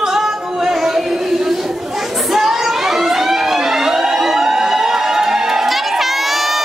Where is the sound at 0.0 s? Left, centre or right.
Centre.